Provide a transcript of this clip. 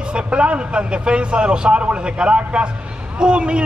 Se planta en defensa de los árboles de Caracas.